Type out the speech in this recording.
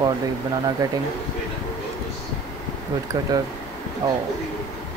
For the banana cutting. Good cutter. Oh.